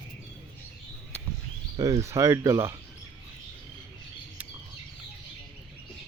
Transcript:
এই সাইড ডালা।